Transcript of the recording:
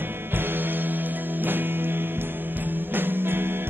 (no speech)